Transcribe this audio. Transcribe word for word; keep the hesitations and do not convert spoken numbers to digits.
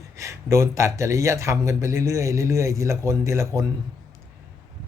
โดนตัดจริยธรรมกันไปเรื่อยๆเรื่อยๆทีละคนทีละคน